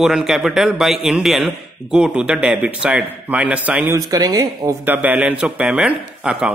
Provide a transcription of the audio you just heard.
Foreign capital by Indian go to the debit side, minus sign use करेंगे of the balance of payment account.